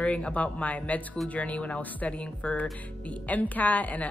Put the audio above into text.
About my med school journey when I was studying for the MCAT and